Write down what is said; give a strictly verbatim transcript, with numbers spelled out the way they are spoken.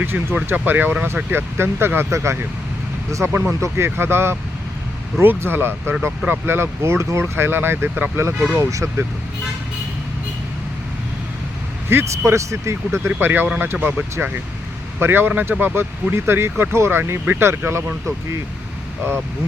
चिंचवडच्या पर्यावरणासाठी अत्यंत घातक आहे. जसं आपण म्हणतो की एखादा रोग झाला तर डॉक्टर आपल्याला गोडधोड खायला नाही देत, तर आपल्याला कडू औषध देतो. हीच परिस्थिती कुठेतरी पर्यावरणाच्या बाबतची आहे. पर्यावरणाच्या बाबत कुणीतरी कठोर आणि बिटर ज्याला म्हणतो की.